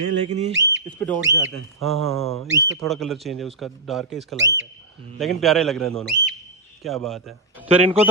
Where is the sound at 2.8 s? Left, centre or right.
Centre.